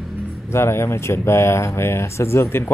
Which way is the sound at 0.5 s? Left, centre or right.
Left.